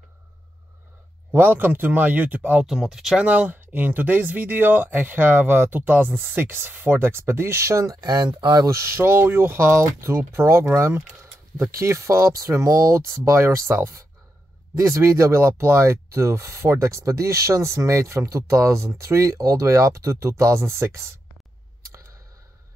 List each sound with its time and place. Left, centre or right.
1.3 s speech: right
2.6 s speech: centre
3.3 s speech: right
8.7 s speech: right